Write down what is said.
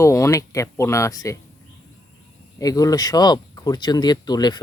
অনেক ট্যাপোনা আছে, এগুলো সব খুরচুন দিয়ে তুলে।